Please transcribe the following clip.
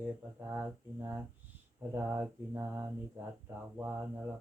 padakkhiṇā, padakkhiṇāni katvāna